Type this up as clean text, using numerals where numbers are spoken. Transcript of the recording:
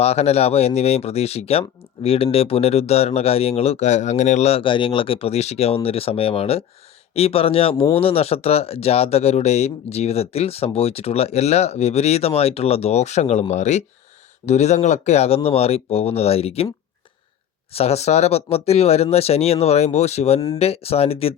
വാഹനലാഭം എന്നിവയും പ്രതീക്ഷിക്കാം. വീടിന്റെ പുനരുദ്ധാരണ കാര്യങ്ങൾ, അങ്ങനെയുള്ള കാര്യങ്ങളൊക്കെ പ്രതീക്ഷിക്കാവുന്നൊരു സമയമാണ്. ഈ പറഞ്ഞ 3 നക്ഷത്ര ജാതകരുടെയും ജീവിതത്തിൽ സംഭവിച്ചിട്ടുള്ള എല്ലാ വിപരീതമായിട്ടുള്ള ദോഷങ്ങളും മാറി ദുരിതങ്ങളൊക്കെ അകന്നു മാറി പോകുന്നതായിരിക്കും. സഹസ്രാര പത്മത്തിൽ വരുന്ന ശനി എന്ന് പറയുമ്പോൾ ശിവന്റെ സാന്നിധ്യത്തിൽ.